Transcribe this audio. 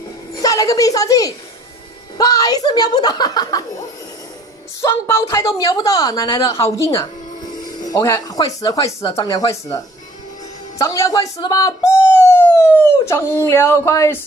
再来个必杀技，还是瞄不到，双胞胎都瞄不到啊！奶奶的好硬啊！OK，快死了，快死了，张辽快死了，张辽快死了吧？不，张辽快死。